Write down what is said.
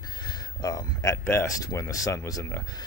At best, when the sun was in the